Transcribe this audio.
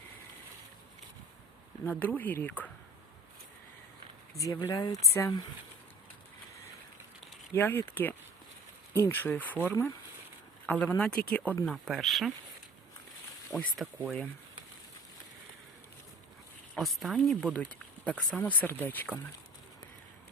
На другий рік з'являються ягідки іншої форми, але вона тільки одна перша, ось такої. Останні будуть так само сердечками.